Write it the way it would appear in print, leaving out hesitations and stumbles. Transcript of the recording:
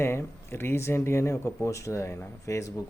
రీసెంట్గానే ఒక పోస్ట్ అయినా ఫేస్బుక్.